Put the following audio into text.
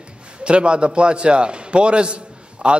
Treba da plaća porez, a